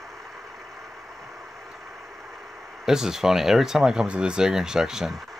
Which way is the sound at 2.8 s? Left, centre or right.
Centre.